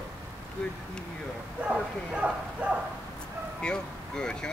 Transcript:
Good heel. Heel, Kate. Heel? Good. She